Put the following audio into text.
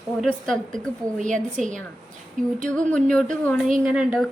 ഓരോ സ്ഥലത്തേക്ക് പോയി അത് ചെയ്യണം. യൂട്യൂബ് മുന്നോട്ട് പോകണമെങ്കിൽ ഇങ്ങനെ ഉണ്ടാവും.